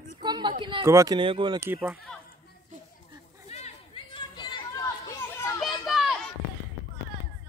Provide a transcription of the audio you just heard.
Come back in. Go back in here, go in the keeper.